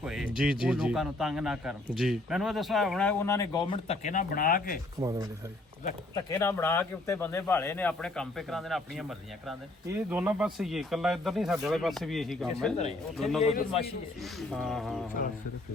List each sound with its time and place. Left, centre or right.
0.0 s speech: centre; by 4.8 s left
4.9 s speech: centre
6.2 s speech: centre